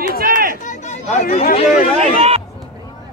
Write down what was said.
Dai, dai!